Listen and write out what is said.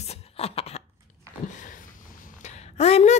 I'm not.